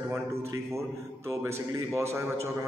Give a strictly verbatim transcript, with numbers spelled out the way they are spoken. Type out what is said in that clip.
One two three four. तो basically बहुत सारे बच्चों का।